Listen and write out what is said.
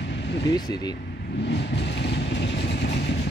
Glycerin.